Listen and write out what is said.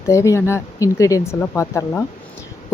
தேவையான இன்க்ரீடியன்ஸ் எல்லாம் பார்த்துடலாம்.